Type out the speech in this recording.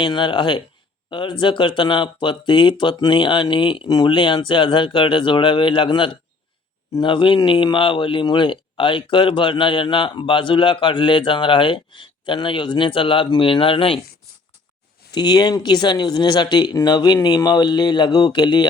येणार आहे. अर्ज करताना पती, पत्नी आणि मुले यांचे आधार कार्ड जोडावे लागणार. नवीन नियमावलीमुळे आयकर भरणाऱ्यांना बाजूला काढले जाणार आहे. त्यांना योजनेचा लाभ मिळणार नाही. PM किसान योजनेसाठी नवीन नियमावली लागू केली.